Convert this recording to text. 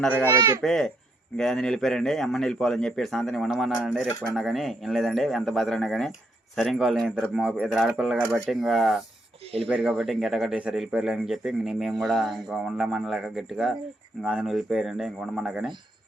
ఉన్నారు కాబట్టి చెప్పి ఇంకా ఏదైనా వెళ్ళిపోయారండి. అమ్మని వెళ్ళిపోవాలని చెప్పి సాయంత్రం ఉండమన్నానండి. రేపు అయినా కానీ వినలేదండి, ఎంత బాధలైనా కానీ. సరే ఇంకా వాళ్ళు ఇద్దరు ఆడపిల్లలు కాబట్టి ఇంకా వెళ్ళిపోయారు కాబట్టి ఇంక ఎట్టగట్టేసారు వెళ్ళిపోయారు అని చెప్పి ఇంక మేము కూడా ఇంకా ఉండమనలేక గట్టిగా ఇంకా అందరూ వెళ్ళిపోయారండి. ఇంక ఉండమన్నా కానీ.